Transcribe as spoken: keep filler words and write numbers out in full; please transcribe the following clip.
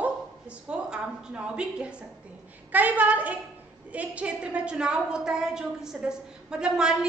इसको आम चुनाव भी कह सकते हैं। कई बार एक एक क्षेत्र में चुनाव होता है जो कि सदस्य, मतलब मान।